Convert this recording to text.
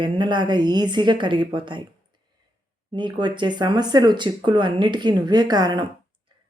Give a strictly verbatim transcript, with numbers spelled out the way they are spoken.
వెన్నలాగా ఈజీగా కరిగిపోతాయి. నీకు వచ్చే సమస్యలు, చిక్కులు అన్నిటికీ నువ్వే కారణం.